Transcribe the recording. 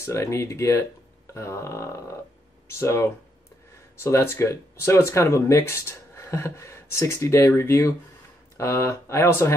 That I need to get. So that's good. So it's kind of a mixed 60-day review. I also